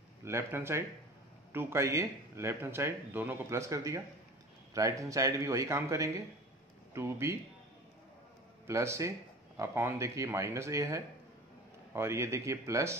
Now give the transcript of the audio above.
Left hand side 2 का ये left hand side दोनों को प्लस कर दिया। Right hand side भी वही काम करेंगे, 2b plus a upon देखिए माइनस ए है और ये देखिए प्लस।